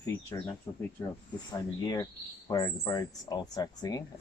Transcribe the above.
Feature, natural feature of this time of year where the birds all start singing.